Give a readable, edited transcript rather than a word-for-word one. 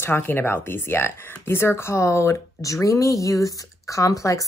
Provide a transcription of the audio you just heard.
Talking about these yet. These are called Dreamy Youth Complex.